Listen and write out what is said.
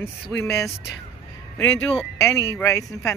We didn't do any rides in Fantasy.